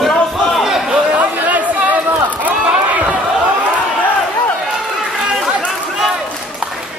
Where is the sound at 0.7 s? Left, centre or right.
Centre.